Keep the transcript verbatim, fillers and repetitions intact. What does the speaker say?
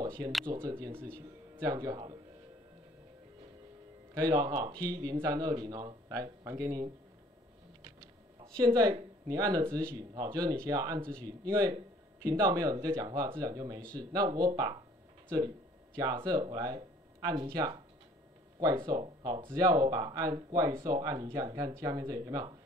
我先做这件事情，这样就好了，可以了哈。T 零三二零哦，来还给你。现在你按了执行，哈，就是你写好按执行，因为频道没有人在讲话，自然就没事。那我把这里假设我来按一下怪兽，好，只要我把按怪兽按一下，你看下面这里有没有？